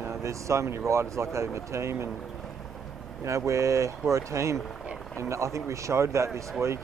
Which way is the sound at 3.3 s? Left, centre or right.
Right.